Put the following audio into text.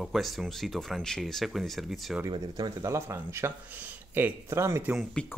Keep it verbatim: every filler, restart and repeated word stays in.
Questo è un sito francese, quindi il servizio arriva direttamente dalla Francia e tramite un piccolo